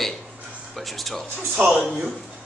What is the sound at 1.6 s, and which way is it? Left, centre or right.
Speech, right.